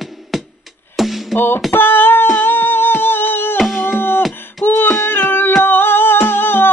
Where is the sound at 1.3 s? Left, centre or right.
Left.